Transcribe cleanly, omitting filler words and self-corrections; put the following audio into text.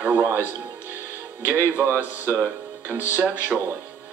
Horizon gave us conceptually.